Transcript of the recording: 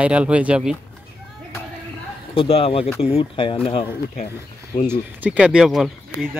Viral হয়ে যাবি। খোদা আমাকে তুমি উঠায় না, উঠায় না বন্ধু, চিৎকার দিয়ে বল। এই।